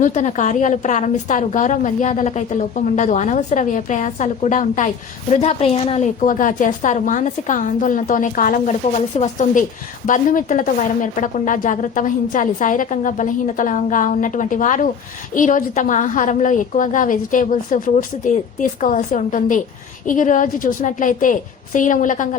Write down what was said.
నూతన కార్యాలు ప్రారంభిస్తారు. గౌరవ మర్యాదలకైతే లోపం ఉండదు. అనవసర వ్యయ ప్రయాసాలు కూడా ఉంటాయి. వృధా ప్రయాణాలు ఎక్కువగా చేస్తారు. మానసిక ఆందోళనతోనే కాలం గడపవలసి వస్తుంది. బంధుమిత్రులతో వైరం ఏర్పడకుండా జాగ్రత్త వహించాలి. శారీరకంగా బలహీనతగా ఉన్నటువంటి వారు ఈ రోజు తమ ఆహారంలో ఎక్కువగా వెజిటేబుల్స్, ఫ్రూట్స్ తీసుకోవాల్సి ఉంటుంది. ఈ రోజు చూసినట్లయితే స్త్రీల మూలకంగా.